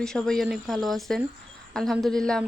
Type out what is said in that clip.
সবাই অনেক ভালো আছেন। আলহামদুলিল্লাহ।